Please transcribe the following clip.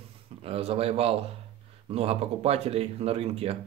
Завоевал много покупателей на рынке.